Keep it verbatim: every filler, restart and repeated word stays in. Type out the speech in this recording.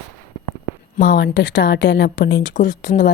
మా వంట స్టార్ట్ అయినప్పటి నుంచి కురుస్తుంది.